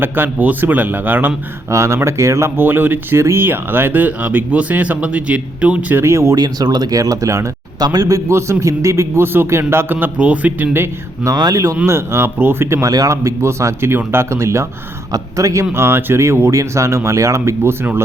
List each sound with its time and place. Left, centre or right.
0.0 s speech: right
1.7 s speech: right; by 6.0 s centre
6.0 s a man's voice: right
6.4 s a man's voice: right
11.5 s a man's voice: right
12.8 s a man's voice: right
15.7 s a man's voice: right